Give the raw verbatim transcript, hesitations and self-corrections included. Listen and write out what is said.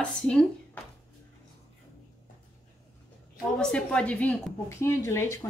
Assim. Ou você pode vir com um pouquinho de leite.